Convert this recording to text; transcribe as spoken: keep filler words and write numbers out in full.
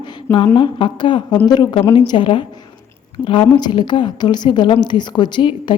నాన్న, అక్క అందరూ గమనించారా? రామచిలుక తులసి దళం తీసుకొచ్చి.